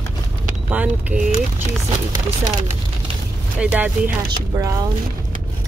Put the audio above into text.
Pancake, cheesy eggdesal. Kay Daddy hash brown.